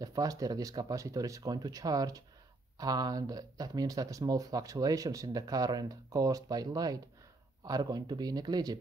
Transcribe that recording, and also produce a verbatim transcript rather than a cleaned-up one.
the faster this capacitor is going to charge, and that means that small fluctuations in the current caused by light are going to be negligible.